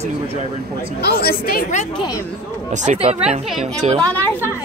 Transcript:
Uber driver in Portsmouth. Oh, a state rep came. A state rep came too? And was on our side.